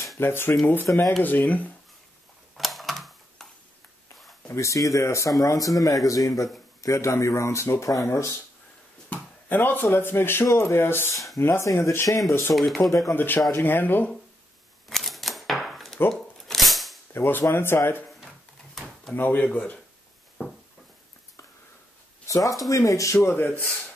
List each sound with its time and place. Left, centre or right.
0.2 s speech: left
2.5 s typing: centre
4.5 s speech: left
9.1 s speech: left
12.5 s speech: centre
13.1 s speech: left
14.9 s typewriter: centre
16.1 s shuffling cards: centre
17.1 s speech: left
19.1 s speech: left
22.2 s speech: left